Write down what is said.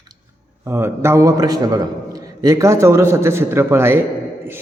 दहावा प्रश्न बघा, एका चौरसाचे क्षेत्रफळ आहे.